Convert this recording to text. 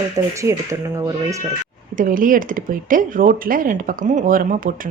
வச்சு எடுத்துடணுங்க 1 வயசு வரைக்கும். இதை வெளியே எடுத்துகிட்டு போயிட்டு ரோட்டில் ரெண்டு பக்கமும் ஓரமாக போட்டுருணும்.